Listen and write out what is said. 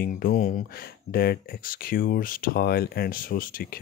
Dome that exudes style and sophistication.